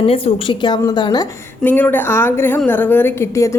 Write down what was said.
തന്നെ സൂക്ഷിക്കാവുന്നതാണ്. നിങ്ങളുടെ ആഗ്രഹം നിറവേറി കിട്ടിയതിനു.